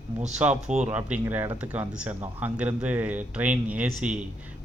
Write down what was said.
முசாப்பூர் அப்படிங்கிற இடத்துக்கு வந்து சேர்ந்தோம். அங்கேருந்து ட்ரெயின் ஏசி.